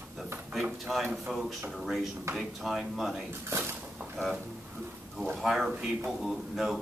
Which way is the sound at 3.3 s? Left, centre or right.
Right.